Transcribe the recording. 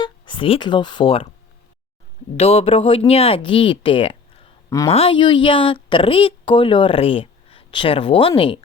Світлофор. Доброго дня, діти! Маю я три кольори: червоний,